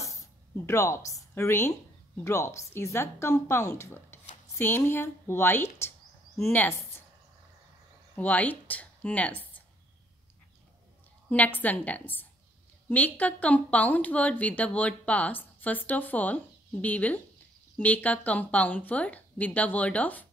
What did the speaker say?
Drops. Rain drops is a compound word. Same here, whiteness. Whiteness. Next sentence. Make a compound word with the word pass. First of all, we will make a compound word with the word of